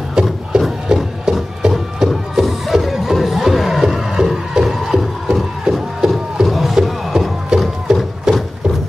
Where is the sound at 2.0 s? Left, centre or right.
Centre.